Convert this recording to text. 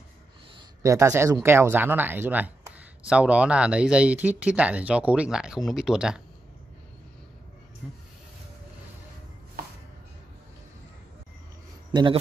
Bây giờ ta sẽ dùng keo dán nó lại chỗ này. Sau đó là lấy dây thít thít lại để cho cố định lại, không nó bị tuột ra. Nên là cái.